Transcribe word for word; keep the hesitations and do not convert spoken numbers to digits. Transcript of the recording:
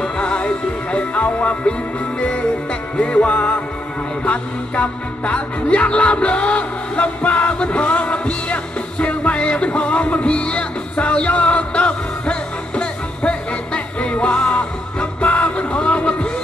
กายที่ใครเอาว่าบินเนแตะเทวาให้หันกับตายังลำเหลือลำปางมันหองมาเพียเชียงใหม่มันหองมาเพียสาวยองตกเฮ้เฮ้เฮ้แตะเทวาลำปางมันหองมาเพีย